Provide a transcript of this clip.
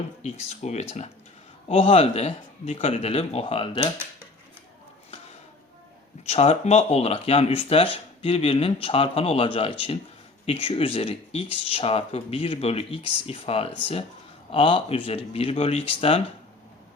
X kuvvetine. O halde dikkat edelim. O halde çarpma olarak, yani üstler birbirinin çarpanı olacağı için 2 üzeri x çarpı 1 bölü x ifadesi a üzeri 1 bölü x'ten.